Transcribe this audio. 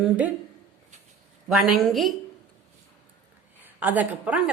வணங்கி அதுக்கப்புறம்.